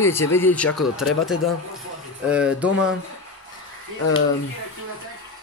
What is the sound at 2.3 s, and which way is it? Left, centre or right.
Speech, centre.